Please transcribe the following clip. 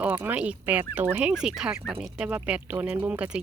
ออกมาอีกแปดโตแฮ่งสิคักบัดนี้ แต่ว่าแปดโตนั้นบุ๋มก็สิ